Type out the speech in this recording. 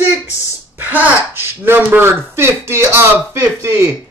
6 patch numbered 50 of 50.